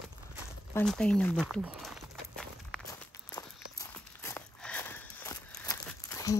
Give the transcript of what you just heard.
Pantay na bato.